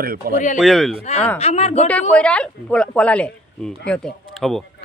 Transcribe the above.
পৰিয়াল। গোটেই পৰিয়াল পলালে সিহঁতে। হ'ব।